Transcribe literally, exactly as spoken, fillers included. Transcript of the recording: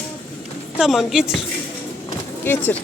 Tamam, getir. Getir.